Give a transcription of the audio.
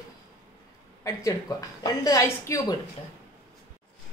അടിച്ചെടുക്കുക. 2 ice cube ഇട്ടിട്ട്.